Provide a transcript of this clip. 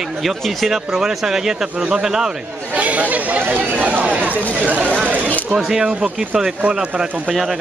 Yo quisiera probar esa galleta, pero no me la abren. Consigan un poquito de cola para acompañar a